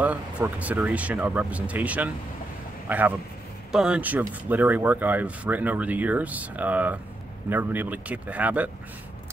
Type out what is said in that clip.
For consideration of representation. I have a bunch of literary work I've written over the years. Never been able to kick the habit.